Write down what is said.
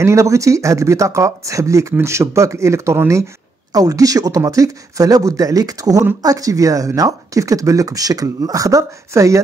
يعني الا بغيتي هاد البطاقة تسحب لك من الشباك الإلكتروني أو ال guichet automatique، فلا بد عليك تكون activé ها هنا كيف كتبان لك بالشكل الأخضر، فهي.